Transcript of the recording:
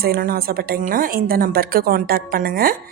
செய்யணும்னு ஆசைப்பட்டீங்கன்னா இந்த நம்பருக்கு காண்டாக்ட் பண்ணுங்கள்.